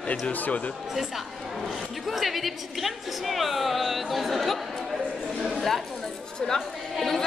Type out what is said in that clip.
Et de CO2. C'est ça. Du coup, vous avez des petites graines qui sont dans vos pots. Là, t'en as juste là. Et donc,